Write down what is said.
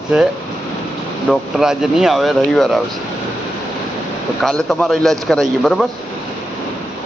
છે. ડૉક્ટર આજે નહીં આવે, રવિવાર આવશે. તો કાલે તમારો ઈલાજ કરાવીએ, બરાબર?